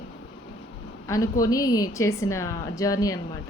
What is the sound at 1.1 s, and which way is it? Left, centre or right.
A woman's voice, centre.